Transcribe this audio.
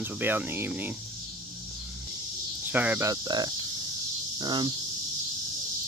Will be out in the evening. Sorry about that.